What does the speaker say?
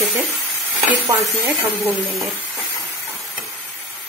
से फिर 5 मिनट हम भून लेंगे।